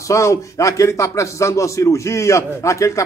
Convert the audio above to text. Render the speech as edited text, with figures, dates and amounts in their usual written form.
É aquele que está precisando de uma cirurgia, aquele que está